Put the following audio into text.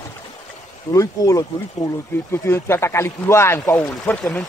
Cholo ikolo, cholo ikolo, tu atakalikulo nkwa ole, fortemente.